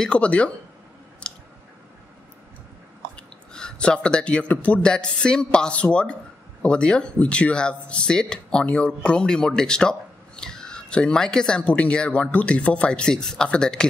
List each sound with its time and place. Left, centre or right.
0.0 s speech: centre
1.2 s a sound: centre
3.2 s speech: centre